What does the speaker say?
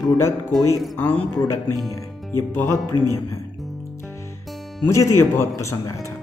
Product कोई आम product नहीं है, ये बहुत प्रीमियम है। मुझे तो ये बहुत पसंद आया था।